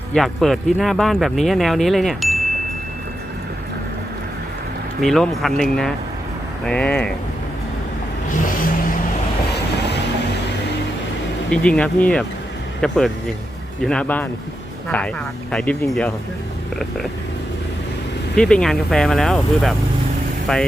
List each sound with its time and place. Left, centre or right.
0.1 s speech: centre
4.9 s speech: centre
8.3 s vehicle: left
11.5 s speech: centre
18.3 s speech: centre